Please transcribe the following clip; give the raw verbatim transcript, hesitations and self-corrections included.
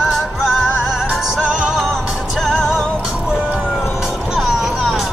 Write a song to tell the world how.